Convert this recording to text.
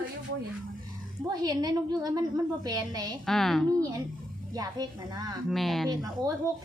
บ่เห็นได้นกยูงเอ้ยมันบ่เป็นไหน มันมีอันยาเพกน่ะนะ แม่น ยาเพกนะโอ้ยหก